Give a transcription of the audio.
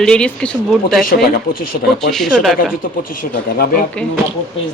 Ladies কিছু বুট দেখাই। 2500 টাকা, 2500 টাকা, 3500 টাকা জুতো, 2500 টাকা। রাবেয়া আপু পেজ।